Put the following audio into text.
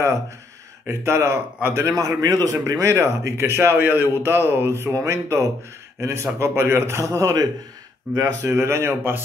a tener más minutos en primera y que ya había debutado en su momento en esa Copa Libertadores del año pasado.